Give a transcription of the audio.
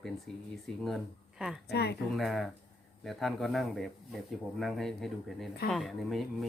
เป็นสีเงิน ค่ะ ใช่ ในทุ่งนา แล้วท่านก็นั่งแบบที่ผมนั่งให้ดูแบบนี้แหละ ค่ะ แต่อันนี้ไม่